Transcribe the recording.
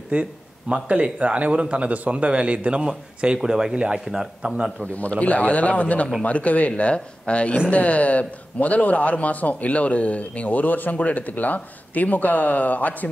மக்களை அனைவரும் தனது சொந்த வேலையை தினமும் செய்யக்கூடிய வகையில் ஆக்கினார் தமிழ்நாட்டினுடைய முதலமைச்சர். இல்லை, அதெல்லாம் வந்து நம்ம மறுக்கவே இல்லை. இந்த முதல்ல ஒரு 6 மாசம் இல்லை, ஒரு நீங்க ஒரு வருஷம் கூட எடுத்துக்கலாம், திமுக ஆட்சி.